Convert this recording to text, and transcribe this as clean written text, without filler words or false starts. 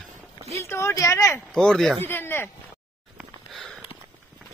दिल तोड़ दिया रे। तोड़ दिया। प्रेसिडेंट ने।